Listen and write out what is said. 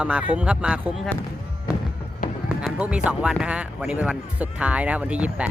มาคุ้มครับมาคุ้มครับ งานพลุมี 2 วันนะฮะ วันนี้เป็นวันสุดท้ายนะวันที่